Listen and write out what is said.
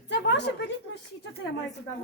Це ваше, беріть, носіть, що це я маю туди?